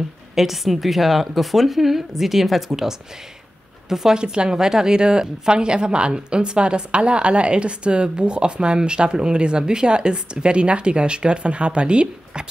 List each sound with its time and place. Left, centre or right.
0.4 s a woman's voice: centre
4.2 s a woman's voice: right